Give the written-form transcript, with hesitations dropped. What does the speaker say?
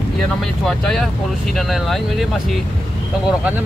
Ya namanya cuaca ya, polusi dan lain-lain, jadi masih tenggorokannya.